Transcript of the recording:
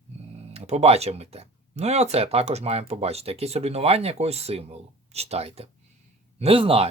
Побачимо те. Ну і оце також маємо побачити. Якесь руйнування якогось символу. Читайте. Не знаю.